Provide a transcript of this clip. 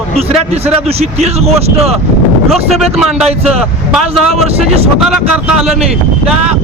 दुसऱ्या तिसऱ्या दिवशी तीच गोष्ट लोकसभेत मांडायचं. 5-10 वर्ष जी स्वतःला करता आलं नाही त्या.